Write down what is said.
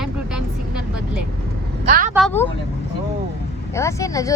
Time to time signal બદલે કા બાબુ? એવા છે ને જો.